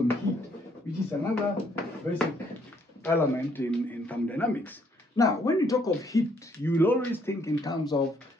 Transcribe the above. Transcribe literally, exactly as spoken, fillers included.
On heat, which is another basic element in, in thermodynamics. Now, when you talk of heat, you will always think in terms of